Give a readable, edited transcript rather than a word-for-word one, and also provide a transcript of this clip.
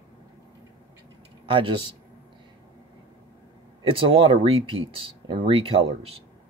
It's a lot of repeats and recolors.